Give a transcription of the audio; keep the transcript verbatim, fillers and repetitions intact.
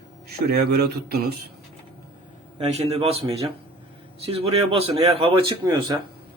Şuraya böyle tuttunuz. Ben şimdi basmayacağım. Siz buraya basın. Eğer hava çıkmıyorsa.